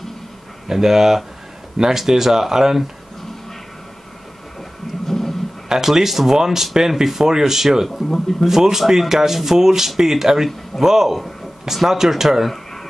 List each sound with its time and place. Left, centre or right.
0.7 s speech: centre
5.0 s horse: centre
5.7 s speech: centre
7.9 s speech: centre
8.5 s speech: centre